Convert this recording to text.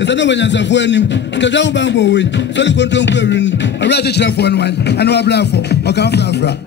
Ɛsɛ ne wɔ nyansafoɔ anim. Sikadwa ho ban bɔ wei. Sɔre kontonkuro awiri no. Ɔwerɛ akyekyerɛfoɔ no wan? Ɛne wabrafo. Ɔka frafra.